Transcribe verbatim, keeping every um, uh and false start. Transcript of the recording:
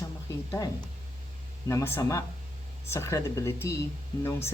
Makita eh, na masama sa credibility nung.